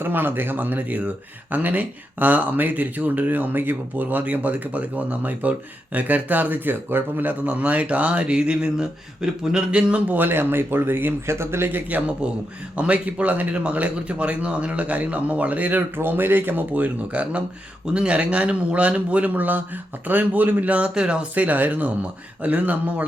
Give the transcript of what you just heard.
മാത്രമാണ് അദ്ദേഹം അങ്ങനെ ചെയ്തത്. അങ്ങനെ ആ അമ്മയെ തിരിച്ചു കൊണ്ടുവരികയും അമ്മയ്ക്ക് ഇപ്പോൾ പൂർവാധികം പതുക്കെ പതുക്കെ വന്ന് അമ്മ ഇപ്പോൾ കരുത്താർജിച്ച് കുഴപ്പമില്ലാത്ത നന്നായിട്ട് ആ രീതിയിൽ നിന്ന് ഒരു പുനർജന്മം പോലെ അമ്മ ഇപ്പോൾ വരികയും ക്ഷേത്രത്തിലേക്കൊക്കെ അമ്മ പോകും. അമ്മയ്ക്കിപ്പോൾ അങ്ങനെ ഒരു മകളെക്കുറിച്ച് പറയുന്നു അങ്ങനെയുള്ള കാര്യങ്ങൾ അമ്മ വളരെയേറെ ട്രോമയിലേക്ക് അമ്മ പോയിരുന്നു. കാരണം ഒന്ന് ഞരങ്ങാനും മൂളാനും പോലുമുള്ള അത്രയും പോലും ഇല്ലാത്ത ഒരവസ്ഥയിലായിരുന്നു അമ്മ. അതിൽ നിന്ന് അമ്മ.